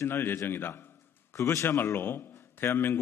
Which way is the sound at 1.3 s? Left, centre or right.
Left.